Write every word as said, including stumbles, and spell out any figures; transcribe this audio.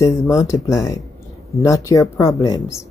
Multiply, not your problems.